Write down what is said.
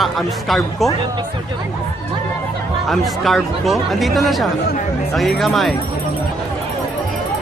Amscarve ko? Amscarve ko? Andito na siya. Nakikamay.